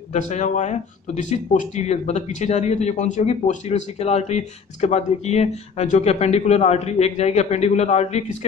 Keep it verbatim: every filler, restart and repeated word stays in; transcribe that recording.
दर्शाया हुआ है, तो this is posterior, मतलब पीछे जा रही है, तो ये कौन सी होगी, posterior caecal artery. इसके बाद देखिए जो कि अपेंडिकुलर आर्टरी एक जाएगी, अपेंडिकुलर आर्टरी किसके